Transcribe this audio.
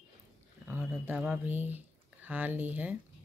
और दवा भी खा ली है।